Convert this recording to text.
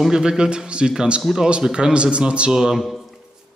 Umgewickelt, sieht ganz gut aus. Wir können es jetzt noch zur